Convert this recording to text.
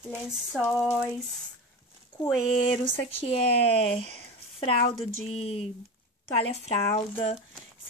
Lençóis, coeiro, isso aqui é fralda de toalha fralda. Isso